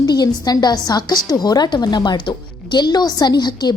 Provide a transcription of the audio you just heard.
Indians ತಂಡ ಸಾಕಷ್ಟು ಹೋರಾಟವನ್ನ ಮಾಡಿತು. ಗೆಲ್ಲೋ ಸನಿಹಕ್ಕೆ.